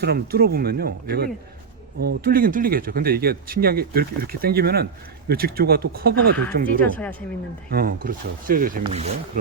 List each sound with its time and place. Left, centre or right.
0.0 s speech: right
6.8 s speech: centre
7.7 s speech: right